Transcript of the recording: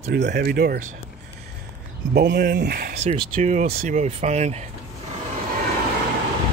Through the heavy doors. Bowman, Series 2, let's see what we find.